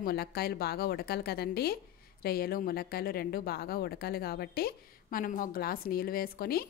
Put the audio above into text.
ములక్కాయలు బాగా ఉడకాలి కదండి. రొయ్యలు ములక్కాయలు రెండు బాగా ఉడకాలి కాబట్టి మనం ఒక గ్లాస్ నీళ్ళు వేసుకొని.